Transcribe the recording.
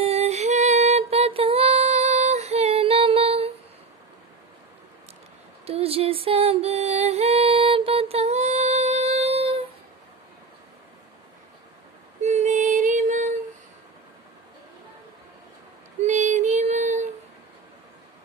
है पता है ना माँ, तुझे सब है पता। मेरी माँ, मेरी माँ।